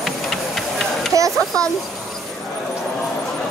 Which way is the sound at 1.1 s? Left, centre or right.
Right.